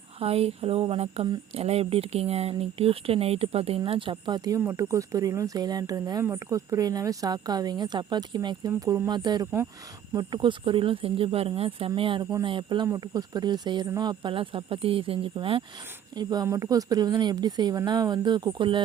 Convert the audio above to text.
Hi, hello, வணக்கம். எல்லாம் எப்படி இருக்கீங்க? இன்றைக்கி டியூஸ்டே நைட்டு பார்த்தீங்கன்னா சப்பாத்தியும் முட்டைக்கோஸ் பொரியலும் செய்யலான்ட்டு இருந்தேன். முட்டைக்கோஸ் பொரியல்னாவே சாக்காவீங்க. சப்பாத்திக்கு மேக்ஸிமம் குருமா தான் இருக்கும். முட்டைக்கோஸ் பொரியலும் செஞ்சு பாருங்கள், செம்மையாக இருக்கும். நான் எப்போல்லாம் முட்டைக்கோஸ் பொரியல் செய்கிறேனோ அப்போல்லாம் சப்பாத்தி செஞ்சுக்குவேன். இப்போ முட்டைக்கோஸ் பொரியல் வந்து நான் எப்படி செய்வேன்னா வந்து குக்கரில்.